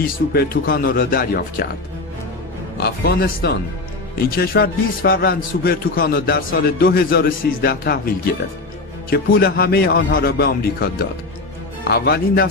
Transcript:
سوپر توکانو را دریافت کرد. افغانستان، این کشور 20 فروند سوپر توکانو در سال 2013 تحویل گرفت که پول همه آنها را به آمریکا داد. اولین.